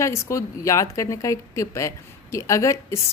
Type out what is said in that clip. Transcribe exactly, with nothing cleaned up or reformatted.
इसको याद करने का एक टिप है कि अगर इस।